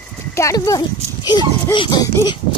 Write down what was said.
Got a bunny.